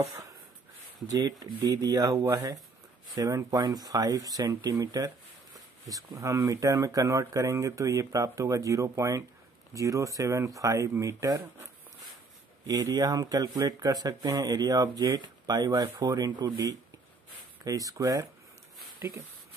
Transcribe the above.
Jet D दिया हुआ है 7.5 सेंटीमीटर, इसको हम मीटर में कन्वर्ट करेंगे तो ये प्राप्त होगा 0.075 मीटर। एरिया हम कैलकुलेट कर सकते हैं, area of jet pi by 4 into D का स्क्वायर, ठीक है।